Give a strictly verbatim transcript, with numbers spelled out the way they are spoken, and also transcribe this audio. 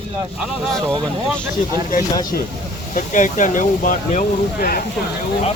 બસો ઓગણત્રીસ. એંસી, પંચ્યાસી, એંસી, સત્યાવીસ, નેવું, બાર, નેવું રૂપિયા, એકસો નેવું.